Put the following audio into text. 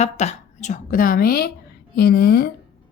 같다. 그죠? 그 다음에 얘는